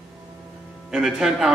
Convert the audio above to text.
And the 10-pound